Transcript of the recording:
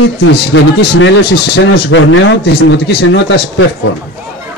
Της Γενικής Συνέλευσης της Ένωσης Γονέων της Δημοτικής Ενότητας Πεύκων.